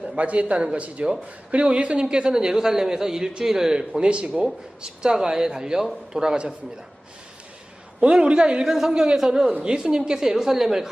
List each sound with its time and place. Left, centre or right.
0.2 s a man's voice: right
8.0 s a man's voice: centre
8.6 s a woman's voice: centre